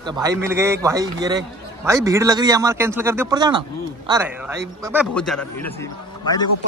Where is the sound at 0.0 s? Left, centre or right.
Centre.